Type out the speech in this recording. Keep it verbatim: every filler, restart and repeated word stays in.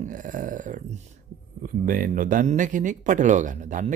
මේ නොදන්න කෙනෙක් පටලවා ගන්නවා. දන්න.